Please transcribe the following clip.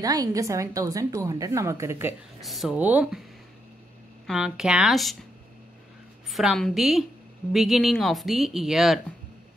தான் இங்கே 7200 நமக்கு இருக்குது. So cash from the beginning of the year.